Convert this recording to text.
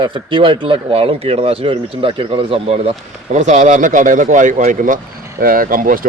എഫക്റ്റീവായിട്ടുള്ള വളവും കീടനാശിനിയും ഒരുമിച്ച് ഉണ്ടാക്കിയെടുക്കുന്ന ഒരു സംഭവമാണ് ഇതാ. നമ്മൾ സാധാരണ കടയിൽ നിന്നൊക്കെ വാങ്ങിക്കുന്ന കമ്പോസ്റ്റ്.